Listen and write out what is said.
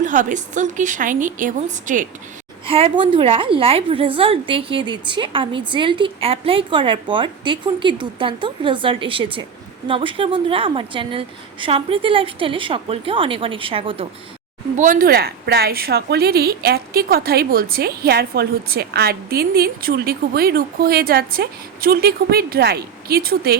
হবে silky, shiny এবং straight. হ্যাঁ বন্ধুরা, লাইভ রেজাল্ট দেখিয়ে দিচ্ছি। আমি জেলটি অ্যাপ্লাই করার পর দেখুন কি দুর্দান্ত রেজাল্ট এসেছে। নমস্কার বন্ধুরা, আমার চ্যানেল সম্প্রীতি লাইফস্টাইলে সকলকে অনেক অনেক স্বাগত। বন্ধুরা, প্রায় সকলেরই একটি কথাই বলছে, হেয়ার ফল হচ্ছে আর দিন দিন চুলটি খুবই রুক্ষ হয়ে যাচ্ছে, চুলটি খুবই ড্রাই, কিছুতেই।